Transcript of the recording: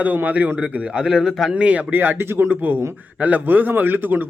மாதிரி ஒன்று இருக்குது. அதுல இருந்து தண்ணி அப்படியே அடிச்சு கொண்டு போகும், நல்ல வேகமாக இழுத்து கொண்டு.